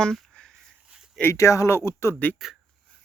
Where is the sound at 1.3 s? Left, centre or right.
Left.